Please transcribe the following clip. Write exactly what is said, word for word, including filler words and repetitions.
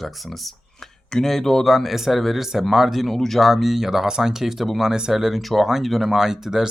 Güneydoğu'dan eser verirse Mardin Ulu Camii ya da Hasankeyf'te bulunan eserlerin çoğu hangi döneme aitti derse.